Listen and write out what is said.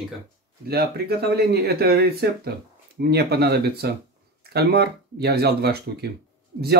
Для приготовления этого рецепта мне понадобится кальмар, я взял 2 штуки. Взял.